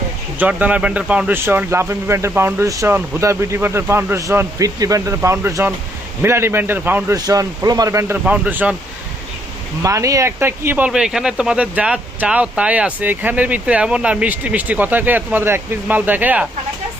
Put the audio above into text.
জর্দানা ব্র্যান্ডের ফাউন্ডেশন, লাফেমি ব্র্যান্ডের ফাউন্ডেশন, হুদা বিউটি ব্র্যান্ডের ফাউন্ডেশন, ফিটনি ব্র্যান্ডের ফাউন্ডেশন, মিলানি ব্র্যান্ডের ফাউন্ডেশন, প্লোমার ব্র্যান্ডের ফাউন্ডেশন। মানে একটা কি বলবো, এখানে তোমাদের যা চাও তাই আছে। এখানের ভিতরে এমন না মিষ্টি মিষ্টি কথা কয়ে তোমাদের এক পিস মাল দেখায়া।